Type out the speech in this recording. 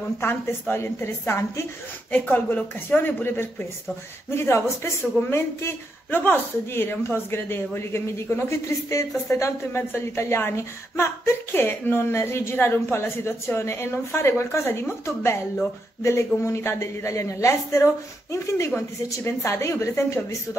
Con tante storie interessanti e colgo l'occasione pure per questo. Mi ritrovo spesso commenti, lo posso dire, un po' sgradevoli, che mi dicono: che tristezza, stai tanto in mezzo agli italiani, ma perché non rigirare un po' la situazione e non fare qualcosa di molto bello delle comunità degli italiani all'estero? In fin dei conti, se ci pensate, io per esempio ho vissuto